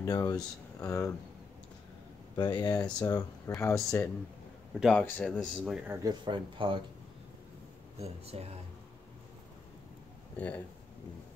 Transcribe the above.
Nose. But yeah, so we're house sitting, we're dog sitting. This is our good friend Puck. Yeah, say hi. Yeah.